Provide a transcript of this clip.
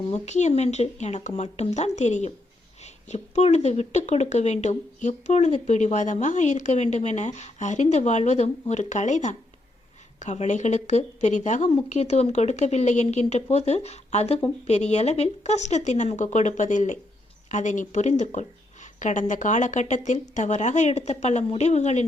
முக்கியம் என்று எனக்கு மட்டும்தான் தெரியும். எப்பொழுது விட்டு கொடுக்க வேண்டும், எப்பொழுது பிடிவாதமாக இருக்க வேண்டும் என அறிந்து வாழ்வதும் ஒரு கலைதான். கவலைகளுக்கு பெரிதாக முக்கியத்துவம் கொடுக்கவில்லை என்கின்ற போது அதுவும் பெரிய அளவில் கஷ்டத்தை நமக்கு கொடுப்பதில்லை. அதை நீ புரிந்து கொள். கடந்த காலகட்டத்தில் தவறாக எடுத்த பல முடிவுகளின்